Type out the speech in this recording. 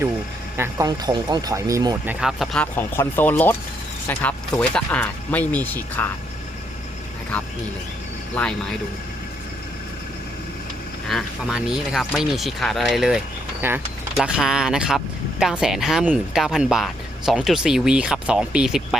ดูนะกล้องทงกล้องถอยมีหมดนะครับ สภาพของคอนโซลรถนะครับ สวยสะอาดไม่มีฉีกขาด นะครับ นี่เลยไล่มาให้ดู ประมาณนี้นะครับ ไม่มีฉีกขาดอะไรเลยนะราคานะครับ 959,000 บาท 2.4V ขับ 2 ปี